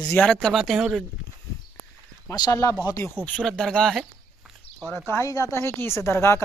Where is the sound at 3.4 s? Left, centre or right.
Centre.